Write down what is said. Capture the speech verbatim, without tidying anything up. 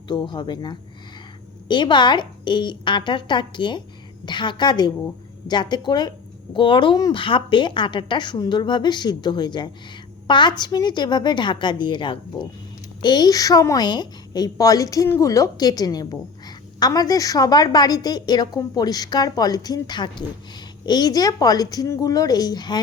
হবে না। এবার এই আটাটাকে ঢাকা দেব, যাতে করে গরম ভাপে আটাটা সুন্দরভাবে সিদ্ধ হয়ে যায়। পাঁচ মিনিট এভাবে ঢাকা দিয়ে রাখবো। এই সময়ে এই পলিথিনগুলো কেটে নেব। আমাদের সবার বাড়িতে এরকম পরিষ্কার পলিথিন থাকে। এই যে পলিথিনগুলোর এই।